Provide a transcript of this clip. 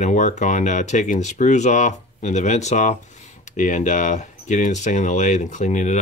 And work on taking the sprues off and the vents off and getting this thing in the lathe and cleaning it